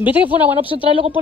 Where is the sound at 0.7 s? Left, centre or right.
Centre.